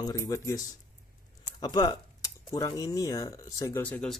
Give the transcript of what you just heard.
Ngeri banget guys. Apa kurang ini ya, segel-segel.